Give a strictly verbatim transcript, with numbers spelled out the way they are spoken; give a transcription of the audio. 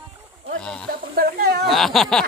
Oh, ah. Malaki ah.